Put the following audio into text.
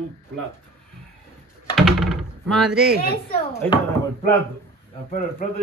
Un plato. Madre. Eso. Ahí tenemos el plato. Pero el plato.